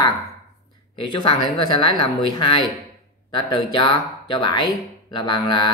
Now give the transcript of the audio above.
Phần. Hiệu số phần thì chúng ta sẽ lấy là 12 ta trừ cho 7 là bằng là.